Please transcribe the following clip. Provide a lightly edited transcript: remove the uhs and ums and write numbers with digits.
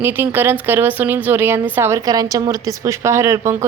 नितीन करंजकर व सुनील जोरे यांनी सावरकरांच्या मूर्तीस पुष्पहार अर्पण करून.